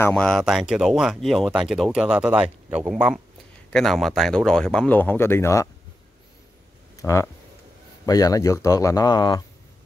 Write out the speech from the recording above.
Nào mà tàn chưa đủ ha, ví dụ tàn chưa đủ cho ta tới đây rồi cũng bấm. Cái nào mà tàn đủ rồi thì bấm luôn, không cho đi nữa. Đó. Bây giờ nó vượt tượt là nó.